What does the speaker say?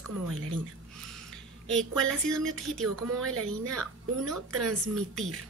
Como bailarina. ¿Cuál ha sido mi objetivo como bailarina? Uno, transmitir.